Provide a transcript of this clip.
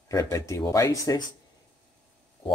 respectivos países.